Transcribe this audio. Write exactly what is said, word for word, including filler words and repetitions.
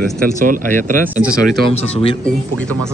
Está el sol ahí atrás. Entonces ahorita vamos a subir un poquito más.